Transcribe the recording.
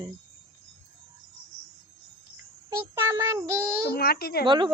বলো।